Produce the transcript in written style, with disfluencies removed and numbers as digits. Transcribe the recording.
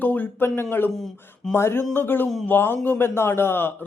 ഉൽപ്പന്നങ്ങളും മരുന്നുകളും വാങ്ങുമെന്നാണ്.